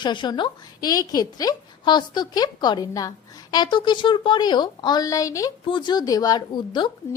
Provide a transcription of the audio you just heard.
প্রশাসনও এক্ষেত্রে হস্তক্ষেপ করেন না। এত কিছুর পরেও অনলাইনে পুজো দেওয়ার উদ্যোগ।